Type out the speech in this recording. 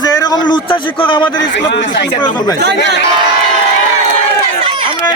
যে এরকম লুচ্চা শিক্ষক আমাদের স্কুলে প্রয়োজন নাই। আমরা।